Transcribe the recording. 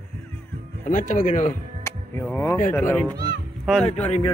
Aman ta magano. Yo, salamat. Han.